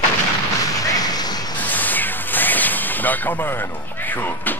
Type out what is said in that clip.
仲間への恐怖。